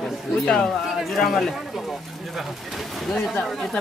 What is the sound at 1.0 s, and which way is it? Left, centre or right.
Speech, centre.